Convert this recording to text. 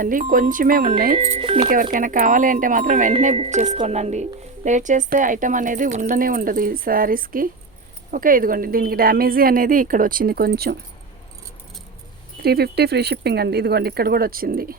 అండి. కొంచెమే ఉన్నాయి. మీకు ఎవరికైనా కావాలి అంటే మాత్రం వెంటనే బుక్ చేసుకోండి. లేట్ చేస్తే ఐటమ్ అనేది ఉండనే ఉండదు ఈ శారీస్కి. ఓకే, ఇదిగోండి, దీనికి డ్యామేజీ అనేది ఇక్కడ వచ్చింది కొంచెం. 350 ఫ్రీ షిప్పింగ్ అండి. ఇదిగోండి, ఇక్కడ కూడా వచ్చింది.